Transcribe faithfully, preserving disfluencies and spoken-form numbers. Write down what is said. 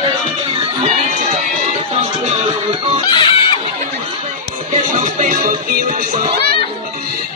There's no space for fear.